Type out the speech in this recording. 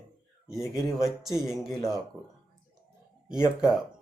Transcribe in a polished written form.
ఎగిరి వచ్చి ఎంగిలాకు. ఈ యొక్క.